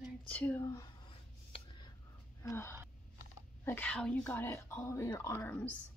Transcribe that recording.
There too. Ugh. Like how you got it all over your arms.